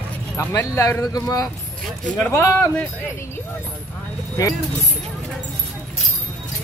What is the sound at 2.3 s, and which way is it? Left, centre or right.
Speech, left.